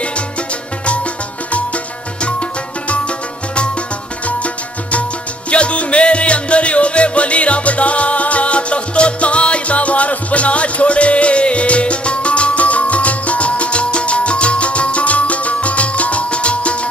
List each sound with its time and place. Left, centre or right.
5.5 s music: left